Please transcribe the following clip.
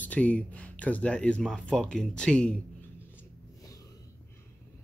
Team, because that is my fucking team.